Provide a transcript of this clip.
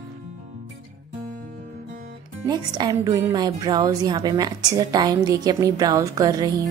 Next I am doing my brows. यहाँ पे मैं अच्छे से टाइम दे के अपनी ब्राउज कर रही।